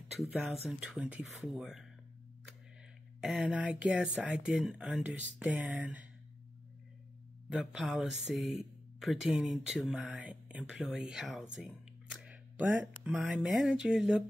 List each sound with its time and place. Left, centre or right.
0.2 s speech: centre
3.2 s speech: centre
7.5 s speech: centre